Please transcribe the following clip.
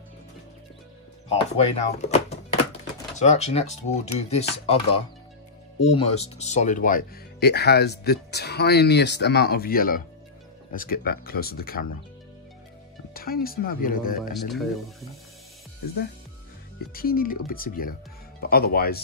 Halfway now. So actually next we'll do this other almost solid white. It has the tiniest amount of yellow. Let's get that close to the camera. The tiniest amount of yellow there. And a little, is there? Yeah, teeny little bits of yellow. But otherwise,